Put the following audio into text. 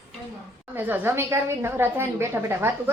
અમે જો જમી કરવી, નવરા થઈને બેઠા બેઠા વાતું.